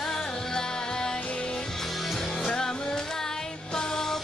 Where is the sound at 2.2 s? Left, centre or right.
Centre.